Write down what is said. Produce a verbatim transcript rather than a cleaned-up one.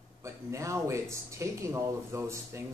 But now it's taking all of those things.